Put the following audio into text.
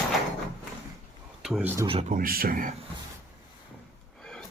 Tu jest duże pomieszczenie.